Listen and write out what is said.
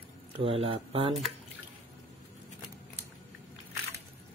28.